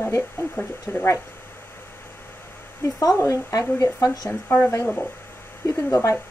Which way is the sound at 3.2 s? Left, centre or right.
Left.